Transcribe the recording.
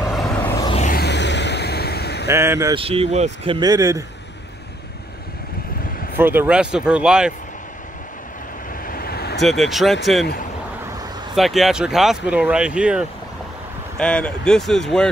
And she was committed for the rest of her life to the Trenton Psychiatric Hospital right here. And this is where